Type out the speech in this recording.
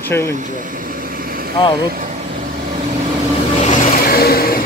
Challenge. А, вот.